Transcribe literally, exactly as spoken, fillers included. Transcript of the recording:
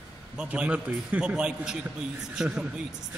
Бабайку, Темноты. Бабайку человек боится. Чего он боится?